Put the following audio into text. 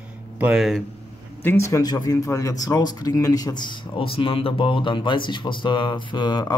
Bei Dings könnte ich auf jeden Fall jetzt rauskriegen, wenn ich jetzt auseinanderbaue, dann weiß ich, was da für